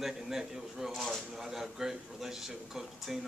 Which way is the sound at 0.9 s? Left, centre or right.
Centre.